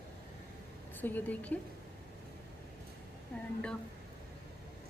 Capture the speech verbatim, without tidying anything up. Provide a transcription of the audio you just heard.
सो ये देखिए, एंड।